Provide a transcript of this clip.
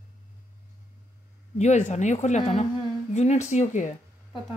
यो था ना, यो खोला था ना। यूनिट्स यो क्या है? पता।